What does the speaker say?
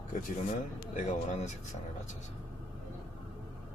그 뒤로는 내가 원하는 색상을 맞춰서.